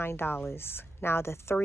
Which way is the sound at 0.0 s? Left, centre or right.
Left.